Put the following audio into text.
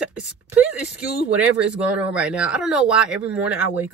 Please excuse whatever is going on right now. I don't know why every morning I wake